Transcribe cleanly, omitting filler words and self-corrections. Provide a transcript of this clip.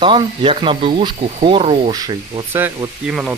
Стан, як на беушку, хороший. Оце от іменно.